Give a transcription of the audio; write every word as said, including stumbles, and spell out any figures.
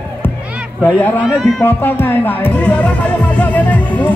Bayarannya dipotong enak. Ini barang ayo masuk kene.